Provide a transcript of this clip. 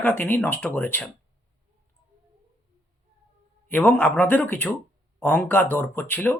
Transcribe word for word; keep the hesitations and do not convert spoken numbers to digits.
তিনি নষ্ট করেছেন এবং আপনাদেরও কিছু অহংকার দর্প ছিল।